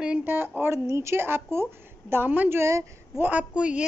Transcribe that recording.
Print है और नीचे आपको दामन जो है वो आपको ये।